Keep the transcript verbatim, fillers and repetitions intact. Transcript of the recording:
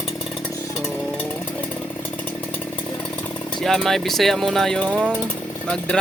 So, si Amay Bisaya muna yung mag.